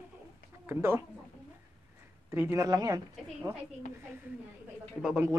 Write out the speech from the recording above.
Ganda oh. 3 dinar lang yan. Kasi yung sizing niya, iba-iba. Iba-ibang kulay.